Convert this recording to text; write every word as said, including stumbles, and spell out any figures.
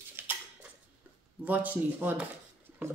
Voćni od